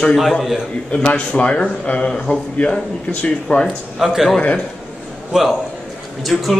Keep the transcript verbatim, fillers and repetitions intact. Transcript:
So you brought Idea. A nice flyer. Uh, hope, yeah, you can see it quite. Okay. Go ahead. Well, you could.